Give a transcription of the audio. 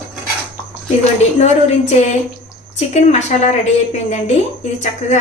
ఇదిగోండి, నోరూరించే chicken masala ready అయిపోయిందండి. ఇది చక్కగా.